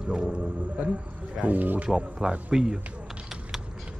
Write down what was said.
ចូលគូជាប់ផ្លែពីរ។